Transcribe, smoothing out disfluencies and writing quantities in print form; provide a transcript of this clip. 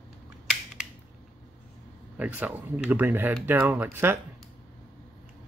Like so. You can bring the head down like that.